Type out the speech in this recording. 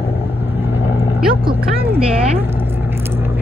よく噛んで。